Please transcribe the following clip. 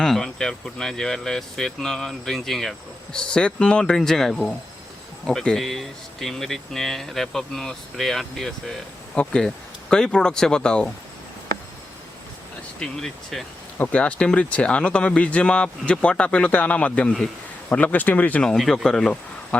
3-4 ફૂટના જેવા, એટલે શ્વેતનો ડ્રિન્ચિંગ આપ્યું. શેતનો ડ્રિન્ચિંગ આપ્યું, ઓકે. પછી સ્ટીમરીચ ને રેપઅપનો સ્પ્રે 8 દિવસે. ઓકે, કઈ પ્રોડક્ટ છે બતાવો. સ્ટીમરીચ છે. ઓકે, આ સ્ટીમરીચ છે. આનો તમે બીજમાં જે પટ આપેલો તે આના માધ્યમથી, મતલબ કે સ્ટીમરીચનો ઉપયોગ કરેલો.